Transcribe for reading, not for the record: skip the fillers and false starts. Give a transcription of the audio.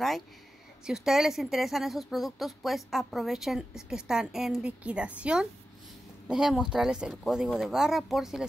Si a ustedes les interesan esos productos, pues aprovechen que están en liquidación. Déjenme mostrarles el código de barra por si les